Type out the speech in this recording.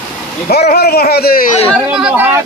Har Har Mahadev.